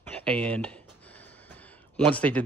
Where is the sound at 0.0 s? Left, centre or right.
Centre.